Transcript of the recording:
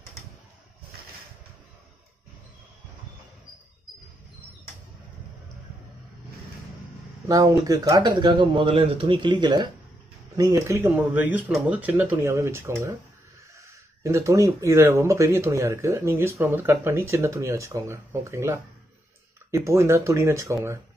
நான் உங்களுக்கு காட்டுறதுக்காக முதல்ல இந்த துணி கிழிக்கலை. நீங்கள் கிழிக்க யூஸ் பண்ணும்போது சின்ன துணியாகவே வச்சுக்கோங்க. இந்த துணி இது ரொம்ப பெரிய துணியாக இருக்குது. நீங்கள் யூஸ் பண்ணும்போது கட் பண்ணி சின்ன துணியாக வச்சுக்கோங்க. ஓகேங்களா? இப்போது இந்த துணின்னு வச்சுக்கோங்க.